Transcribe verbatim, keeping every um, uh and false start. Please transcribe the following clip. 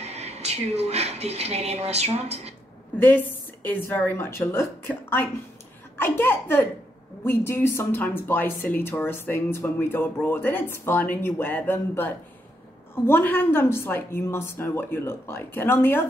To the Canadian restaurant. This is very much a look. I, I get that we do sometimes buy silly tourist things when we go abroad, and it's fun and you wear them, but on one hand, I'm just like, you must know what you look like. And on the other